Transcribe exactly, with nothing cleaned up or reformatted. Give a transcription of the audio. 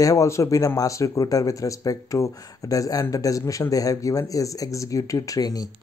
They have also been a mass recruiter with respect to, and the designation they have given is executive trainee.